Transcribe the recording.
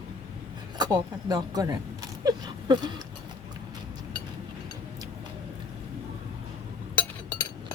ขอผักดองก่อนนะ